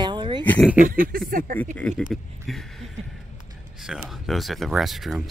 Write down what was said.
Gallery. Sorry. So those are the restrooms.